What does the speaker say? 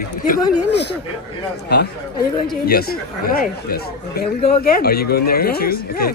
You're going to India too? Huh? Are you going to India Yes. too? All right. Yes. There we go again. Are you going there too? Yes. Okay.